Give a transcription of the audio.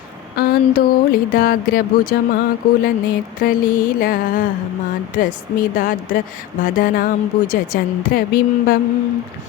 ആന്തോളിതാഗ്രഭുജമാകുലനേത്രലീല മാദ്രസ്മിതാദ്ര വദനാംബുജചന്ദ്രബിംബം.